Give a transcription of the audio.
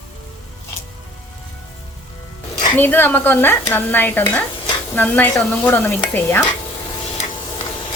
ഇനി ഇത് നമുക്കൊന്ന് നന്നായിട്ടൊന്നും കൂടെ ഒന്ന് മിക്സ് ചെയ്യാം.